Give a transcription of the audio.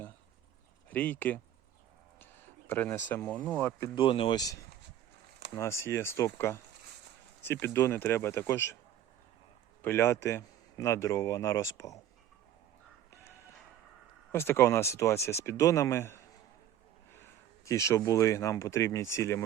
Рійки перенесемо. Ну, а піддони ось у нас є стопка. Ці піддони треба також пиляти на дрова, на розпал. Ось така у нас ситуація з піддонами. Ті, що були нам потрібні цілі, ми